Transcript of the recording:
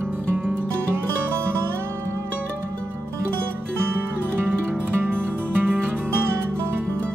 (no speech)